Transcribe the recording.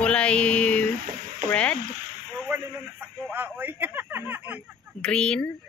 Kulay red, Forward nila na sa kuha, oy. Green.